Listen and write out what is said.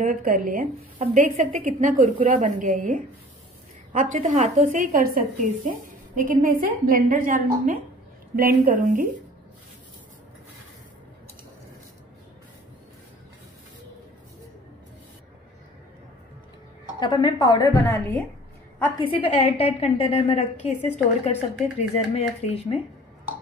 कर लिया। अब देख सकते हैं कितना कुरकुरा बन गया ये। आप चाहे तो हाथों से ही कर सकती हैं इसे, लेकिन मैं इसे ब्लेंडर जार में ब्लेंड करूंगी। यहाँ पर मैंने पाउडर बना लिए। आप किसी भी air tight container में रख के इसे स्टोर कर सकते हैं, फ्रीज़र में या फ्रिज में।